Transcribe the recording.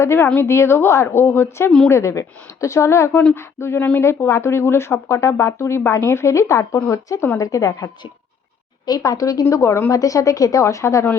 দেবে, আমি দিয়ে দেবো, আর ও হচ্ছে মুড়ে দেবে। তো চলো এখন দুজনে মিলে পাতুরিগুলো সব কটা পাতুরি বানিয়ে ফেলি, তারপর হচ্ছে তোমাদেরকে দেখাচ্ছি। এই পাতুরি কিন্তু গরম ভাতের সাথে খেতে অসাধারণ।